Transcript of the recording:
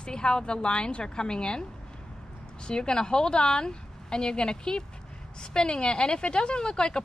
See how the lines are coming in? So you're going to hold on and you're going to keep spinning it. And if it doesn't look like a